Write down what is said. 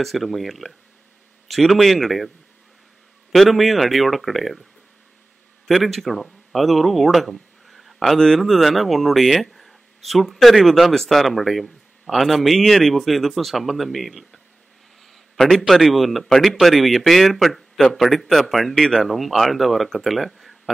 சிறுமையும் இல்லை, சிறுமையும் கிடையாது, பெருமையும் அடியோட கிடையாது. தெரிஞ்சுக்கணும். அது ஒரு ஊடகம். அது இருந்ததுன்னா உன்னுடைய சுட்டறிவு தான் விஸ்தாரம் அடையும். ஆனா மெய்யறிவுக்கும் இதுக்கும் சம்பந்தமே இல்லை. படிப்பறிவு எப்பேற்பட்ட படித்த பண்டிதனும் ஆழ்ந்த உறக்கத்துல.